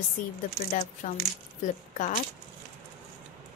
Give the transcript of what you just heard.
Received the product from Flipkart.